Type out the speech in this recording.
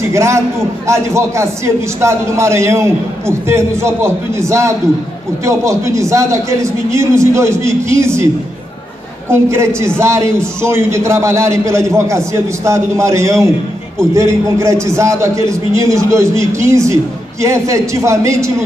Grato à Advocacia do Estado do Maranhão por ter nos oportunizado, por ter oportunizado aqueles meninos em 2015 concretizarem o sonho de trabalharem pela Advocacia do Estado do Maranhão, por terem concretizado aqueles meninos de 2015 que efetivamente